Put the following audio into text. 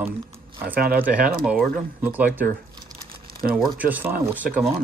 I found out they had them. I ordered them. Look like they're going to work just fine. We'll stick them on.